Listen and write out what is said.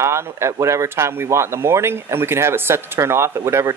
On at whatever time we want in the morning, and we can have it set to turn off at whatever